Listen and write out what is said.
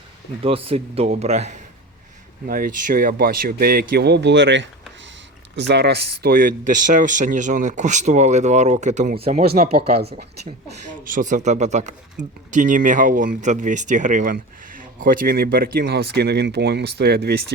Досить добре. Навіть що я бачив, деякі воблери зараз стоять дешевше, ніж вони коштували 2 роки тому. Це можна показувати? Що це в тебе так? Тіні Мегалон за 200 гривень. Хоч він і беркінговський, але він, по-моєму, стоїть 200.